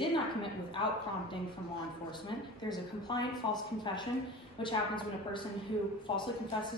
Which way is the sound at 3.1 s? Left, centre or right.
Centre.